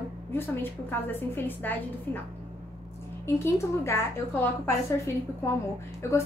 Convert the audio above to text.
Justamente por causa dessa infelicidade do final. Em quinto lugar, eu coloco Para Sir Philip com Amor. Eu gostei.